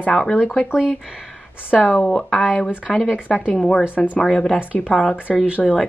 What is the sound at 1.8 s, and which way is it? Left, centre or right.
Speech, left.